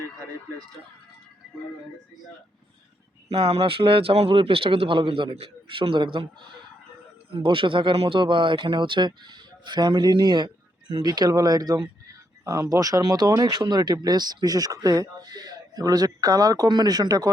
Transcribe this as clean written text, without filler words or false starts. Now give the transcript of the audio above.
এই প্লেসটা। না, আমরা আসলে জামালপুরের প্লেসটা কিন্তু ভালো, কিন্তু অনেক সুন্দর, একদম বসে থাকার মতো, বা এখানে হচ্ছে ফ্যামিলি নিয়ে বিকেলবেলা একদম বসার মতো অনেক সুন্দর একটি প্লেস। বিশেষ করে এগুলো যে কালার কম্বিনেশনটা।